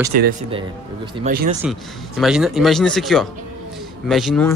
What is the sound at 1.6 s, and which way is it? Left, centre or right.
Speech, centre.